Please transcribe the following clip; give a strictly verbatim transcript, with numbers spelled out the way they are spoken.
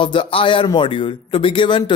Of the I R module to be given to